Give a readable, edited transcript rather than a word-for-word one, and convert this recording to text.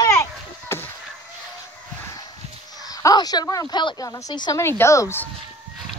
Oh, I should have brought a pellet gun. I see so many doves.